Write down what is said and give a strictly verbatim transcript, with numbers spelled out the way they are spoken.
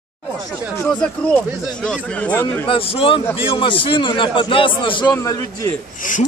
Что за кров? Он ножом бил машину, нападал с ножом на людей.